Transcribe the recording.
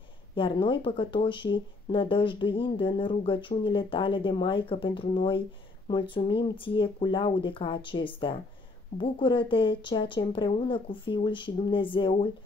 Iar noi, păcătoșii, nădăjduind în rugăciunile tale de Maică pentru noi, mulțumim ție cu laude ca acestea. Bucură-te, ceea ce împreună cu Fiul și Dumnezeul